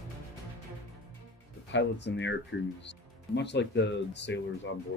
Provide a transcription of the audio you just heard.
The pilots and the air crews, much like the sailors on board.